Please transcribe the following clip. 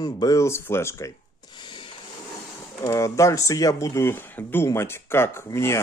Был с флешкой. Дальше я буду думать, как мне.